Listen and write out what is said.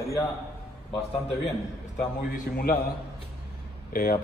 Bastante bien, está muy disimulada.